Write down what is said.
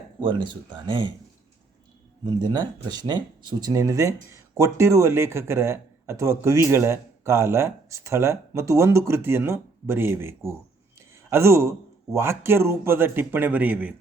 ವರ್ಣಿಸುತ್ತಾನೆ. ಮುಂದಿನ ಪ್ರಶ್ನೆ ಸೂಚನೆ ಏನಿದೆ? ಕೊಟ್ಟಿರುವ ಲೇಖಕರ ಅಥವಾ ಕವಿಗಳ ಕಾಲ, ಸ್ಥಳ ಮತ್ತು ಒಂದು ಕೃತಿಯನ್ನು ಬರೆಯಬೇಕು. ಅದು ವಾಕ್ಯ ರೂಪದ ಟಿಪ್ಪಣಿ ಬರೆಯಬೇಕು.